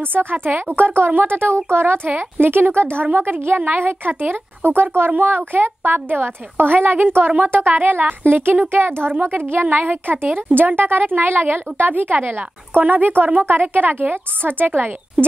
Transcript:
मांस खाथे, उकर कर्म तो उ करत है, लेकिन उकर धर्म के ज्ञान नहीं होय खातिर उकर कर्म उखे पाप देवात है। ओहे लागिन कर्म तो करेला, लेकिन उके धर्म के ज्ञान नहीं होय खातिर जौनटा करेक नहीं लागेल उटा भी करेला। कोनो भी कर्म करे के आगे सोचेक लागे।